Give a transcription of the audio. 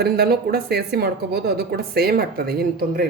ಅದರಿಂದನೂ ಕೂಡ ಸೇರಿಸಿ ಮಾಡ್ಕೋಬೋದು, ಅದು ಕೂಡ ಸೇಮ್ ಆಗ್ತದೆ, ಏನು ತೊಂದರೆ.